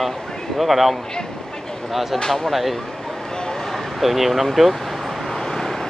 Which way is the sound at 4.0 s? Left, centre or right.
Centre.